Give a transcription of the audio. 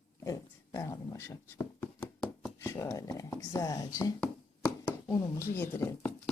Evet, ben alayım Başakçığım. Şöyle güzelce unumuzu yedirelim.